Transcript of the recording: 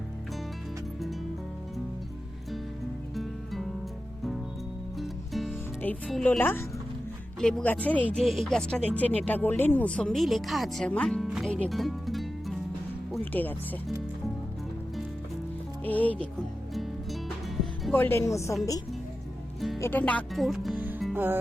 এই ফুলওলা লেবু গাছের এই যে এই গাছটা দেখছেন, এটা গোল্ডেন মুসম্বি লেখা আছে আমার, এই দেখুন উল্টে গেছে, এই দেখুন গোল্ডেন মুসম্বি। এটা নাগপুর।